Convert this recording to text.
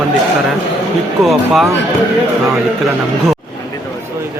ಬಂದು ಇಕ್ತಾರೆ. ಇಕ್ಕು ಅಪ್ಪ. ಹಾಂ, ಇಕ್ಕಲ್ಲ ನಮಗೂ. ಸೊ.